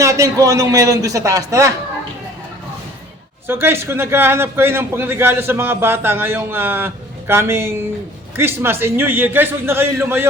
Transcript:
Natin kung anong meron doon sa taas. Tara! So guys, kung naghahanap kayo ng pangregalo sa mga bata ngayong coming Christmas and New Year, guys, huwag na kayong lumayo.